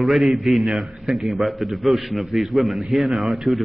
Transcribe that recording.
Already been thinking about the devotion of these women. Here now are two